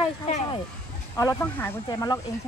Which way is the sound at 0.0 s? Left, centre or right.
Centre.